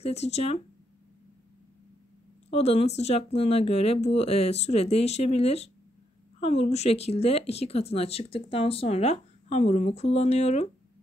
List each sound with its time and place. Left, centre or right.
0.0 s speech: left
2.5 s speech: left